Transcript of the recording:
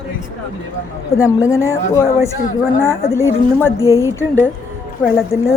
അപ്പോൾ നമ്മളിങ്ങനെ ശരിക്കും പറഞ്ഞാൽ അതിലിരുന്ന് മതിയായിട്ടുണ്ട്. വെള്ളത്തിൽ.